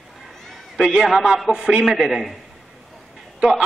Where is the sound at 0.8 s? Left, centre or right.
Centre.